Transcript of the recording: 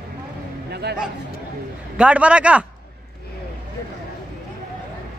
घाट बरा का?